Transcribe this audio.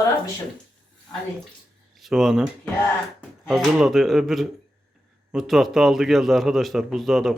Doğramışım. Ali. Soğanı Ya. hazırladı. Öbür mutfakta aldı geldi arkadaşlar. Buzluğa da.